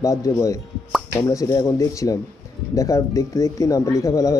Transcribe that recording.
Birthday boy. আমরা সেটা এখন দেখছিলাম, দেখতে দেখতেই নামটা লেখা ফেলা হয়ে।